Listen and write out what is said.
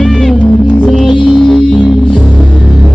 जाई.